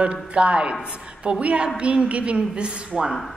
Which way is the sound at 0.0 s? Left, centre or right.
Right.